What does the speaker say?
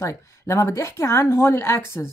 طيب، لما بدي احكي عن هول ال axes.